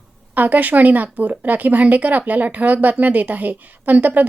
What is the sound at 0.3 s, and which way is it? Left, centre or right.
A woman's voice, right.